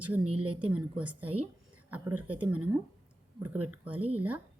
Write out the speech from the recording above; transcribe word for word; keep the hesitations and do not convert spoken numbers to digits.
నీళ్ళు అయితే మనకు వస్తాయి. అప్పటి వరకు అయితే మనము ఉడకబెట్టుకోవాలి. ఇలా.